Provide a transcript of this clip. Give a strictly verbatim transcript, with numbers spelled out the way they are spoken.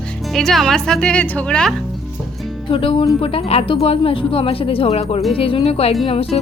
এই যে আমার সাথে ঝগড়া। ছোটো বোনপোটা এত বদমাশ, শুধু আমার সাথে ঝগড়া করবে, সেই জন্য কয়েকদিন আমার সাথে।